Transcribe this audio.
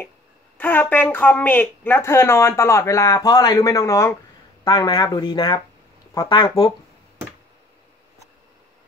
เธอเป็น comic แล้วเธอนอนตลอดเวลาเพราะอะไรรู้ไหมน้องๆ ตั้งนะครับดูดีนะครับ พอตั้งปุ๊บ